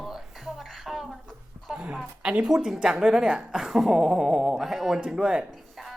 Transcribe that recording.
ถ้ามันเข้ามันข้อความ อันนี้พูดจริงจังด้วยนะเนี่ย โอ้โหให้โอนจริงด้วย จริงจัง